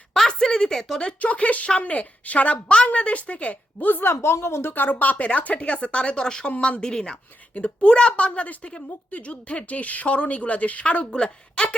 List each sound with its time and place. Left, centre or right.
0.1 s a sound: centre
1.0 s a woman's voice: left
3.8 s a woman's voice: left
4.2 s a woman's voice: left
4.7 s a woman's voice: left
11.0 s a woman's voice: left